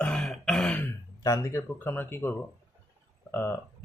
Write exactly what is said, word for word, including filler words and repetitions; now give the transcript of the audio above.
ডান দিকের পক্ষে আমরা কী করব?